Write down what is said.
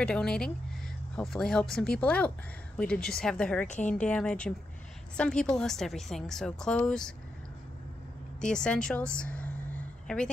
Donating. Hopefully help some people out. We did just have the hurricane damage and some people lost everything. So clothes, the essentials, everything.